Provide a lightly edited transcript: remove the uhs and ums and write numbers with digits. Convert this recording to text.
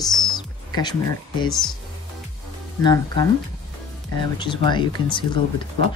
Cashmere is non-clump, which is why you can see a little bit of fluff.